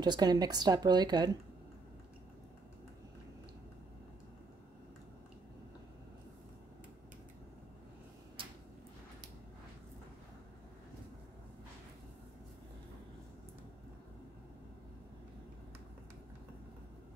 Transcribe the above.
I'm just going to mix it up really good.